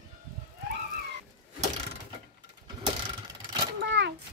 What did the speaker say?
Bye.